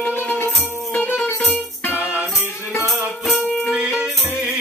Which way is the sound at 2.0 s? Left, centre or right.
Right.